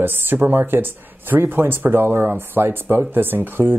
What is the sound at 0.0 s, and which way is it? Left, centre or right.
Speech, right.